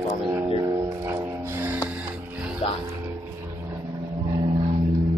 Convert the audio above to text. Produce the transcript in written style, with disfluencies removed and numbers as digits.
Familjer. Der.